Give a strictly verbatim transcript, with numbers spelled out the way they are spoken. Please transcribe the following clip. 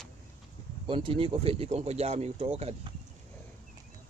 On tini ko feƴƴi kon ko jaamiu to kadi.